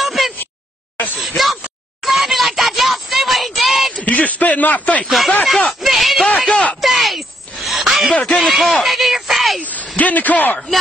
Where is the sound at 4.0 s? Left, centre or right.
Left.